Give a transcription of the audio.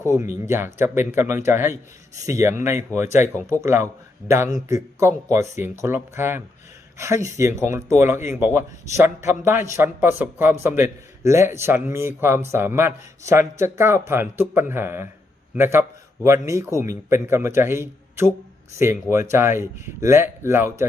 ครูหมิงอยากจะเป็นกำลังใจให้เสียงในหัวใจของพวกเราดังกึกก้องกว่าเสียงคนรอบข้าง ให้เสียงของตัวเราเองบอกว่า ฉันทำได้ฉันประสบความสำเร็จ และฉันมีความสามารถ ฉันจะก้าวผ่านทุกปัญหานะครับ วันนี้ครูหมิงเป็นกำลังใจให้ทุกเสียงหัวใจ และเราจะ